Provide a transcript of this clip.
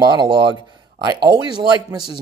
Monologue. I always liked Mrs.